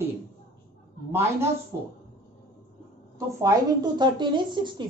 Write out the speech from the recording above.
Minus 4, तो 5 into 13 is 64।